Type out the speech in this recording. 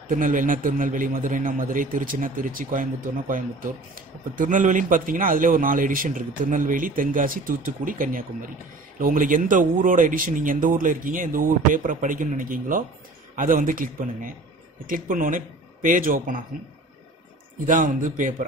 திருநெல்வேலினா திருநெல்வேலி, மதுரைனா மதுரை, திருச்சினா திருச்சி, கோயம்புத்தூர்னா கோயம்புத்தூர். இப்போ திருநெல்வேலின்னு பார்த்தீங்கன்னா அதில் ஒரு 4 எடிஷன் இருக்குது. திருநெல்வேலி, தென்காசி, தூத்துக்குடி, கன்னியாகுமரி. இல்லை உங்களுக்கு எந்த ஊரோட எடிஷன், நீங்கள் எந்த ஊரில் இருக்கீங்க, எந்த ஊர் பேப்பரை படிக்கணும்னு நினைக்கிறீங்களோ அதை வந்து கிளிக் பண்ணுங்கள். கிளிக் பண்ணோடனே பேஜ் ஓப்பன் ஆகும். இதான் வந்து பேப்பர்.